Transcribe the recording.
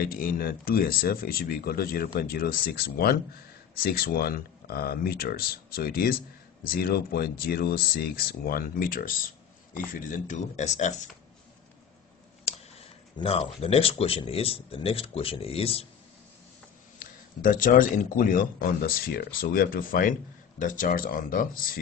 In 2SF, it should be equal to 0.06161 meters. So it is 0.061 meters if it is in 2SF. Now the next question is the charge in coulomb on the sphere. So we have to find the charge on the sphere.